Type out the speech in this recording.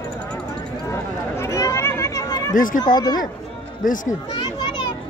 20 की पाव देवे, 20 की।